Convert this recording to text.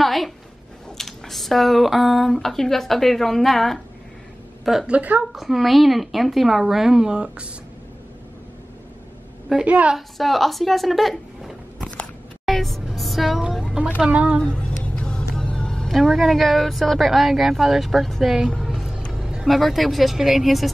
Tonight. So I'll keep you guys updated on that. But look how clean and empty my room looks. But yeah, so I'll see you guys in a bit. Guys, so I'm with my mom and we're gonna go celebrate my grandfather's birthday. My birthday was yesterday and his is